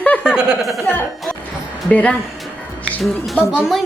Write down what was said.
Beren. Şimdi ikinci. Babamın.